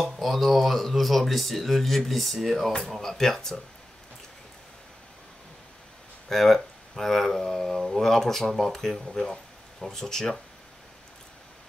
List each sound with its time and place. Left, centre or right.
0.0 s speech: centre
6.2 s speech: centre